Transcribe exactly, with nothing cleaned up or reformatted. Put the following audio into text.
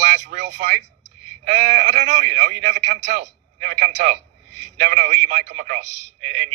Last real fight? Uh, I don't know, you know, you never can tell. Never can tell. You never know who you might come across in, in.